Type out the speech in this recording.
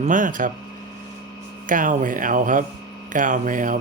มากครับ9ไม่เอาครับ9ไม่เอา